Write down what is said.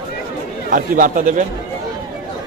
আর কি বার্তা দেবেন?